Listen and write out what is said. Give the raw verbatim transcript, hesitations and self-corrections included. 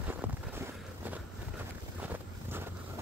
(no speech)